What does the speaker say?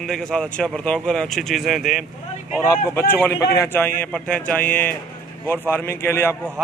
बंदे के साथ अच्छा बर्ताव करें, अच्छी चीज़ें दें। और आपको बच्चों वाली बकरियां चाहिए, पट्ठे चाहिए, गोट फार्मिंग के लिए आपको।